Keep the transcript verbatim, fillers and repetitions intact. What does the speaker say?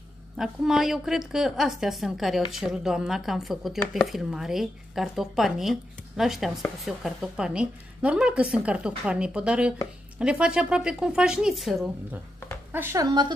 Acum eu cred că astea sunt care au cerut doamna, că am făcut eu pe filmare, cartofi panei. La ăștia am spus eu cartofi panei. Normal că sunt cartofi panei, dar le faci aproape cum faci șnițerul. Da. Așa, numai.